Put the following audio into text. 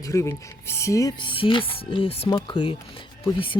Гривень. Всі смаки по 8.